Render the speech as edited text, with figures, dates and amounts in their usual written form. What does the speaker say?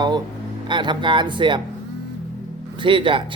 ทำการเสียบ ที่จะ